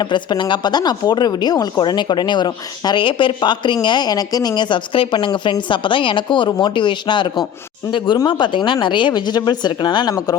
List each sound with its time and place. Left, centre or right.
0.0 s speech: left
1.8 s speech: left
7.9 s speech: left